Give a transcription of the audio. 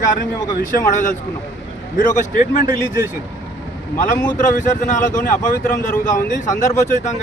గారిని మేము ఒక విషయం అడగదలుచుకున్నాం. మీరు ఒక స్టేట్మెంట్ రిలీజ్ చేసారు, మలమూత్ర విసర్జనాలతోని అపవిత్రం జరుగుతూ ఉంది, సందర్భోచితంగా.